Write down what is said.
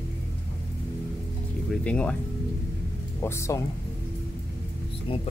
Okay, boleh tengok kosong. Semua.